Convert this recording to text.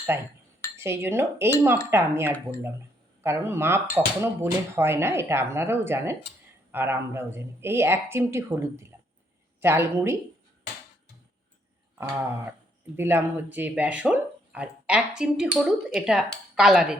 তাই সেই জন্য এই মাপটা আমি আর বললাম না, কারণ মাপ কখনো বলে হয় না, এটা আপনারাও জানেন আর আমরাও জানি। এই এক চিমটি হলুদ দিলাম, চাল গুঁড়ি, আর দিলাম হচ্ছে বেসন, আর এক চিমটি হলুদ, এটা কালারের।